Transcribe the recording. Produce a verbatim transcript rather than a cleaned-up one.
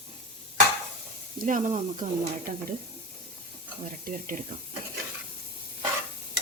ഇതിലാകുമ്പോൾ നമുക്ക് നന്നായിട്ട് അങ്ങോട്ട് വരട്ടി വരട്ടിയെടുക്കാം.